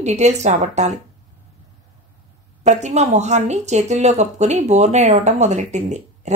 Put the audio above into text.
Details రాబట్టాలి. ప్రతిమ మొహాన్ని చేతుల్లో కప్పుకుని బోర్న ఏడవటం మొదలెట్టింది.